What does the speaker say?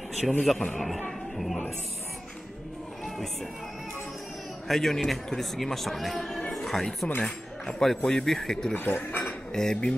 白身魚のね、ものです。美味しそう。大量にね、取りすぎましたかね。はい、いつもね、やっぱりこういうビュッフェ来ると、瓶